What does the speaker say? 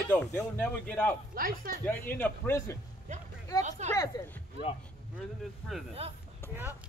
Though they will never get out. Life sentence. They're in a prison. It's prison. Yeah. Prison is prison. Yep. Yep.